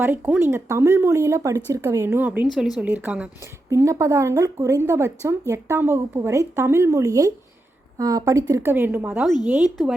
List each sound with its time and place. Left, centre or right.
0.0 s speech: right
2.2 s a woman's voice: right
3.7 s a woman's voice: right
8.6 s a woman's voice: right
9.6 s speech: centre